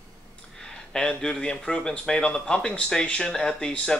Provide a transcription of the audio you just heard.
And due to the improvements made on the pumping station at the